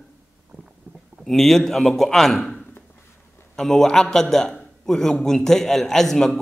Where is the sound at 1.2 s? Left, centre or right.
Centre.